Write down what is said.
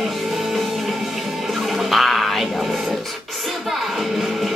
I know what it is.